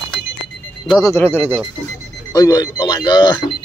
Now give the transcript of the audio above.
ধরো, ধরো, ধরো, ধরো। ওই, ওই, ও মা গো।